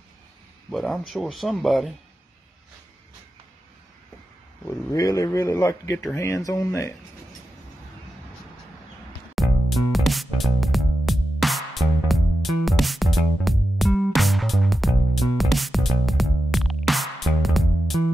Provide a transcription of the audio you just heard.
But I'm sure somebody would really, really like to get their hands on that.